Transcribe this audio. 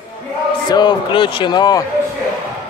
Все включено.